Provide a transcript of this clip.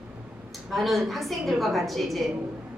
많은 학생들과 같이 이제.